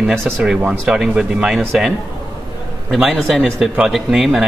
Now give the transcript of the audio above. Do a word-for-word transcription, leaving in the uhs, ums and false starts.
Necessary ones, starting with the minus n. The minus n is the project name, and